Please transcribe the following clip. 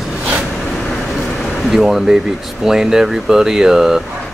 Do you want to maybe explain to everybody?